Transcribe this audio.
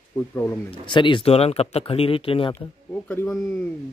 कोई प्रॉब्लम नहीं है। सर, इस दौरान कब तक खड़ी रही ट्रेन यहाँ पर? वो करीबन